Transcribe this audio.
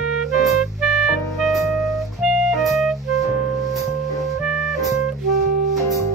(no speech)